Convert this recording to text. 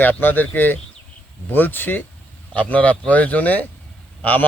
আপনাদেরকে বলছি, আপনারা প্রয়োজনে আমার।